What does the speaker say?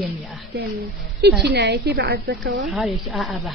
هیچی نایەکی بە عەرزەکەوە؟ هەرێکی ئا بە.